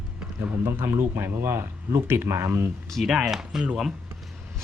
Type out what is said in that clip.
เดี๋ยวผมต้องทำลูกใหม่เพราะว่าลูกติดมามันขี่ได้แหละมันหลวม